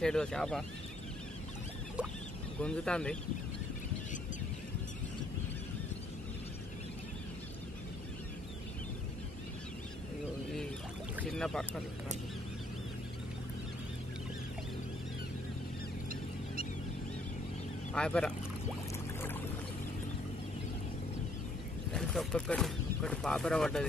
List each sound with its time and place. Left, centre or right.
0.0 s speech: centre
2.6 s speech: centre
11.1 s speech: centre
17.9 s speech: centre
21.9 s speech: centre